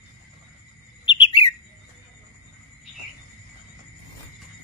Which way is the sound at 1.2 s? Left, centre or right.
Centre.